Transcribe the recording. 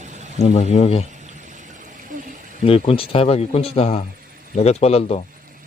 हे बघ, यो घे. हे कोणची आहे बघ, कोणची हा लगेच पळाल तो.